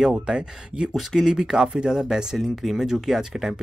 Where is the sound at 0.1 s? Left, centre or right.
Centre.